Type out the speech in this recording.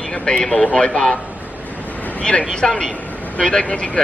已經被無害化。2023年最低工資嘅。